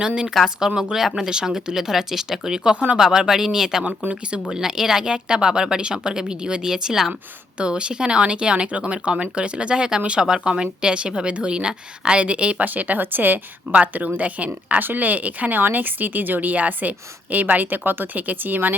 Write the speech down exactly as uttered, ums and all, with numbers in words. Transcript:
দৈনন্দিন কাজকর্মগুলো আপনাদের সঙ্গে তুলে ধরার চেষ্টা করি। কখনো বাবার বাড়ি নিয়ে তেমন কোনো কিছু বলি না। এর আগে একটা বাবার বাড়ি সম্পর্কে ভিডিও দিয়েছিলাম, তো সেখানে অনেকে অনেক রকমের কমেন্ট করেছিল। যাই হোক, আমি সবার কমেন্টে সেভাবে ধরি না। আর এই পাশে এটা হচ্ছে বাথরুম, দেখেন আসলে এখানে অনেক স্মৃতি জড়িয়ে আছে। এই বাড়িতে কত থেকেছি, মানে।